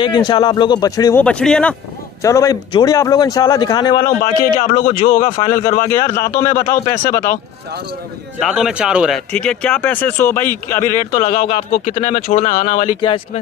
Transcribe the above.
एक इंशाल्लाह आप लोगों को बछड़ी, वो बछड़ी है ना, चलो भाई जोड़ी आप लोगों को इंशाल्लाह दिखाने वाला हूँ। बाकी है कि आप लोगों को जो होगा फाइनल करवा के। यार दांतों में बताओ, पैसे बताओ। दांतों में 4 हो रहा है, ठीक है। क्या पैसे सो भाई, अभी रेट तो लगा होगा आपको, कितने में छोड़ना आना वाली क्या है इसमें?